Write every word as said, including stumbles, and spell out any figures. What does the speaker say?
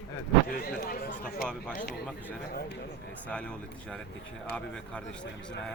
Evet, öncelikle Mustafa abi başta olmak üzere e, Salihoğlu Ticaret'teki abi ve kardeşlerimizin ayağına